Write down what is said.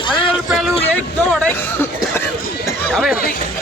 15 రూపాయలు, 1 2 2.5 51.